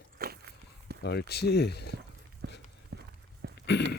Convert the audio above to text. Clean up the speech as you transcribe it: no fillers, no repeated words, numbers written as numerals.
옳지.